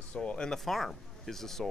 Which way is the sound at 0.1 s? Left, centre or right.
Left.